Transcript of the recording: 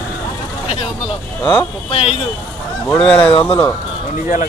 3500.